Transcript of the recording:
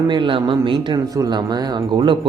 இல்லாமல் மெயின்டெனன்ஸும் இல்லாமல் அங்கே உள்ள.